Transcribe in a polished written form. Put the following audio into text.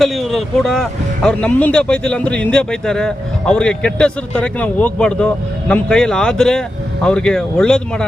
ಇವರು ಕೂಡ ಅವ್ರು ನಮ್ಮ ಮುಂದೆ ಬೈದಿಲ್ಲ ಅಂದ್ರೆ ಹಿಂದೆ ಬೈತಾರೆ. ಅವ್ರಿಗೆ ಕೆಟ್ಟ ಹೆಸರು ತರಕ್ಕೆ ನಾವು ಹೋಗ್ಬಾರ್ದು. ನಮ್ಮ ಕೈಯಲ್ಲಿ ಆದರೆ ಅವ್ರಿಗೆ ಒಳ್ಳೇದು ಮಾಡೋಣ.